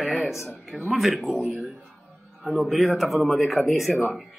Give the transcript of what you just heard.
É essa? Que era uma vergonha, né? A nobreza estava numa decadência enorme.